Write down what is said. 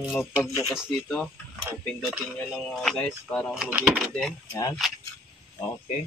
Magpagbukas dito, pindutin nyo lang guys, parang mabibo din. Yan. Okay.